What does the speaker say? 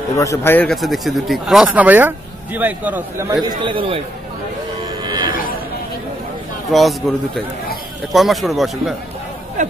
এবার সে ভাইয়ের কাছে দেখছি দুটি ক্রস না ভাইয়া? জি ভাই, ক্রস। গরু ভাই। ক্রস গরু দুটাই। কয় মাস করে বয়স এগুলা?